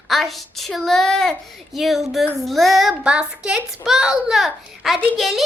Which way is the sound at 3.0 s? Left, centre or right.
Centre.